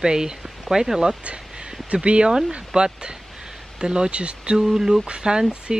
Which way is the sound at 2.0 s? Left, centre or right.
Right.